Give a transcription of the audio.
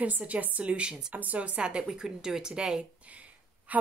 Can suggest solutions. I'm so sad that we couldn't do it today.